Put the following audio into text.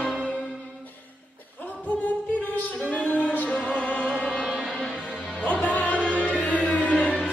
Kalapom a piros rózsa, babám tőled.